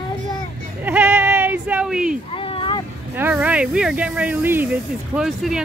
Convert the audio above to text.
Hey, Zoe. All right, we are getting ready to leave. It is close to the end.